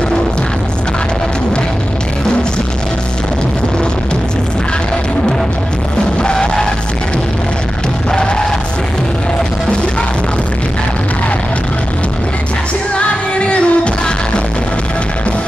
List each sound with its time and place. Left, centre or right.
6.2 s music: centre
8.1 s music: centre
12.9 s music: left